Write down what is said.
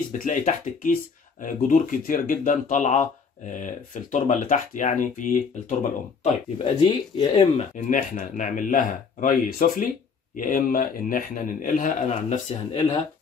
بتلاقي تحت الكيس جذور كتير جدا طالعه في التربة اللي تحت، يعني في التربة الام. طيب يبقى دي يا اما ان إحنا نعمل لها ري سفلي، يا اما ان إحنا ننقلها. أنا عن نفسي هنقلها.